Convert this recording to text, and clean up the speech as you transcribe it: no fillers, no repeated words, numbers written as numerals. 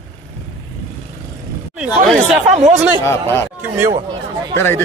Você é famoso, né? Ah, para. Aqui o meu, ó. Pera aí.